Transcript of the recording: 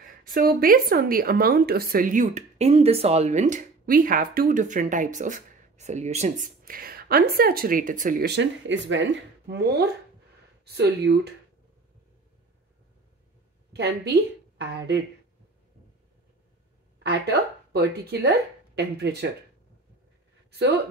So based on the amount of solute in the solvent, we have two different types of solutions. Unsaturated solution is when more solute can be added at a particular temperature. So